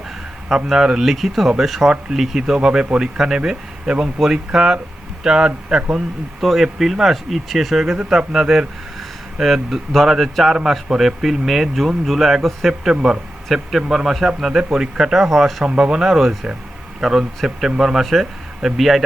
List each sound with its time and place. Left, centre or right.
0.5 s a man's voice: centre
2.6 s a man's voice: centre
6.4 s a man's voice: centre
12.9 s a man's voice: centre
13.5 s a man's voice: centre
15.6 s a man's voice: centre